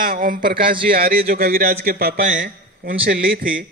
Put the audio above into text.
ओम प्रकाश जी आर्य जो कविराज के पापा हैं उनसे ली थी।